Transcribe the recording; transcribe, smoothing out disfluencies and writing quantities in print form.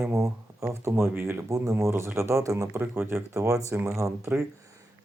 Автомобіль. Будемо розглядати на прикладі активації Megane 3.